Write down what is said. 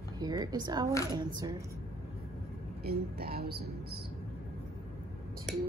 Here is our answer in thousands.